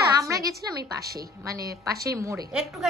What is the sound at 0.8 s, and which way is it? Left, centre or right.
Speech, right.